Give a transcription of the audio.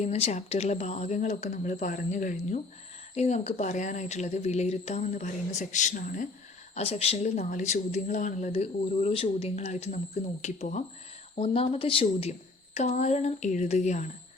എന്ന ചാപ്റ്ററിലെ ഭാഗങ്ങളൊക്കെ നമ്മൾ പറഞ്ഞു കഴിഞ്ഞു. ഇനി നമുക്ക് പറയാനായിട്ടുള്ളത് വിലയിരുത്താമെന്ന് പറയുന്ന സെക്ഷനാണ്. ആ സെക്ഷനിൽ 4 ചോദ്യങ്ങളാണുള്ളത്. ഓരോരോ ചോദ്യങ്ങളായിട്ട് നമുക്ക് നോക്കിപ്പോകാം. ഒന്നാമത്തെ ചോദ്യം കാരണം എഴുതുകയാണ്.